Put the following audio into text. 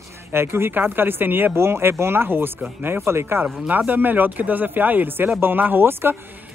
Que o Ricardo Calistenia é bom na rosca, né? Eu falei, cara, nada melhor do que desafiar ele. Se ele é bom na rosca,